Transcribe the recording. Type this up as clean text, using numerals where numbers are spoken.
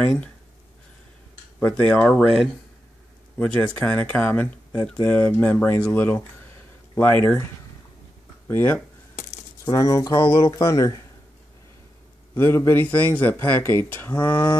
But they are red, which is kind of common that the membrane's a little lighter. But yep, that's what I'm going to call Little Thunder. Little bitty things that pack a ton.